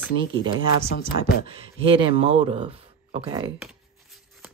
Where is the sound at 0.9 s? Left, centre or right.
Left.